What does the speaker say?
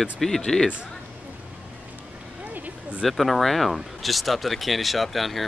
Good speed, jeez. Zipping around. Just stopped at a candy shop down here.